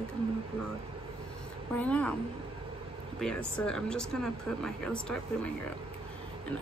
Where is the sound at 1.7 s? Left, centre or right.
Centre.